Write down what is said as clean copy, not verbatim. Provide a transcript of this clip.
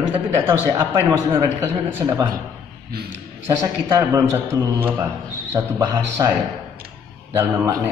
Tapi tidak tahu saya apa yang maksudnya radikalisme, saya tidak paham. Saya rasa kita belum satu bahasa ya dalam memaknai.